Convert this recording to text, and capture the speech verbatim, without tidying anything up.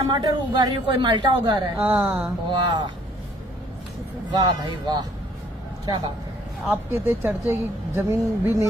टमाटर उगा रही है, कोई माल्टा उगा रहा है। हाँ। वाह वाह भाई वाह, क्या बात है। आपके तो चर्चे की जमीन भी नहीं।